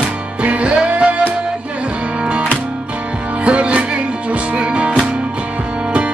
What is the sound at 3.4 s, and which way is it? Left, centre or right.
Music, right.